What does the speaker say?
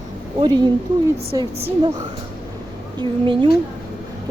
Орієнтуються і в цінах, і в меню.